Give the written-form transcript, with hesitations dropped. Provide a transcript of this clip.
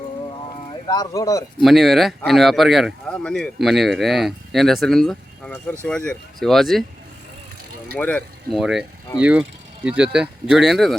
ಐದು ಆರು ಜೋಡವ್ರಿ. ಮನಿ ಬೇರೆ ಏನು ವ್ಯಾಪಾರಿಗಾರ? ಹಾಂ, ಮನಿ ರೀ. ಮನಿ ಬೇರೆ. ಏನು ಹೆಸರು ನಿಮ್ಮದು? ನಮ್ಮ ಹೆಸರು ಶಿವಾಜಿ ರೀ. ಶಿವಾಜಿ. ಮೋರ್ಯ ರೀ. ಮೋರೆ. ಇವು ಈ ಜೊತೆ ಜೋಡಿ ಏನ್ರಿ ಇದು?